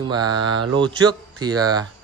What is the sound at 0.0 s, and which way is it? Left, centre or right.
Speech, centre.